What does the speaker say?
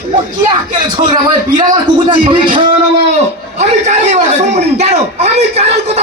ও কি আকেলে ছোকরা ভাই, বিড়াল আর কুকুর চিবি খেয়ে নেবো। আমি কারোর কথা শুনবো নি। কেন? আমি কারোর কথা।